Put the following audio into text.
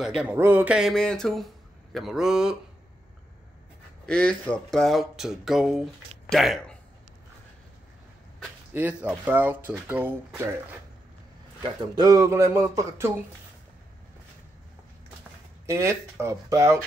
I got my rug came in too. Got my rug. It's about to go down. It's about to go down. Got them dubs on that motherfucker too. It's about